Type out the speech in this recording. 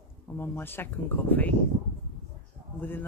I'm on my second coffee. Within the